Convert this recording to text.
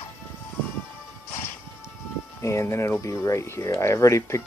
And then it'll be right here. I already picked